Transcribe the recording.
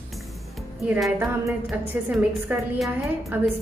ये रायता हमने अच्छे से मिक्स कर लिया है। अब इस